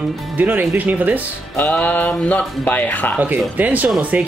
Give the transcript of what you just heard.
Do you know the English name for this? Not by heart. Okay, so. Densho no Seiki.